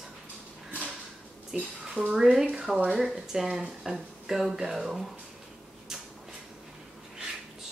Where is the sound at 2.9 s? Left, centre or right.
Centre.